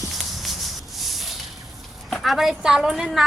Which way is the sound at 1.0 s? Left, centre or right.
Centre.